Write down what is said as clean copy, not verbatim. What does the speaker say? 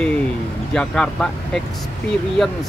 Jakarta Experience.